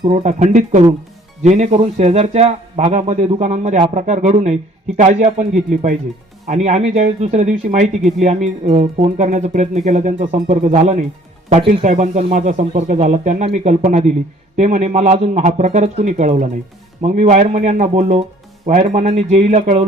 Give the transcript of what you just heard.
पुरवठा खंडित करून जेणेकरून शेजारच्या भागामध्ये दुकानांमध्ये हा प्रकार घडू नये ही काळजी आपण घेतली पाहिजे. आणि आम्ही ज्यावेळेस दुसऱ्या दिवशी माहिती घेतली, आम्ही फोन करण्याचा प्रयत्न केला, त्यांचा संपर्क झाला नाही. पाटील साहेबांचा आणि माझा संपर्क झाला, त्यांना मी कल्पना दिली. ते म्हणे मला अजून हा प्रकारच कुणी कळवला नाही. मग मी वायरमन यांना बोललो, वायरमनांनी जेईला कळवलं.